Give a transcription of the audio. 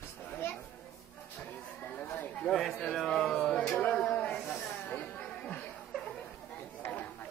Praise the Lord.